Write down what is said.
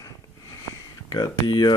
Got the